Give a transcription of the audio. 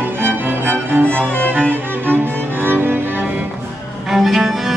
(no speech)